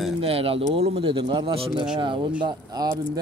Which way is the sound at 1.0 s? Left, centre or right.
Right.